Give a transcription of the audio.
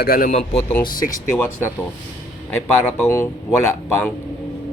Talaga naman po tong 60 watts na to ay para pong wala pang